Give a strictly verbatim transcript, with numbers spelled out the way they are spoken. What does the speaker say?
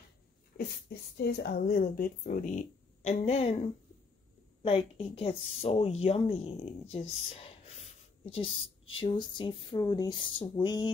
It's, it tastes a little bit fruity, and then like it gets so yummy, it just, it just juicy, fruity, sweet.